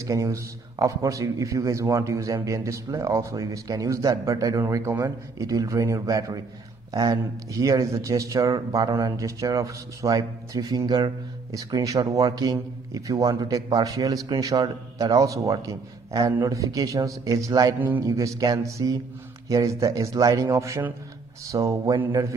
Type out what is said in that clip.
Can use, of course, if you guys want to use ambient display also, you guys can use that, but I don't recommend, it will drain your battery. And here is the gesture button and gesture of swipe three finger, screenshot working. If you want to take partial screenshot, that also working. And notifications, edge lightning, you guys can see here is the edge lighting option. So when